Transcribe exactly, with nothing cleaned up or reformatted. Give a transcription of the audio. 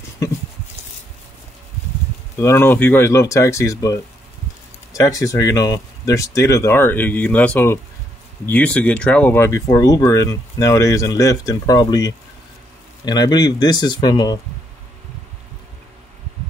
I don't know if you guys love taxis, but taxis are, you know, they're state of the art. You know, that's how you used to get travel by before Uber, and nowadays, and Lyft, and probably, and I believe this is from a.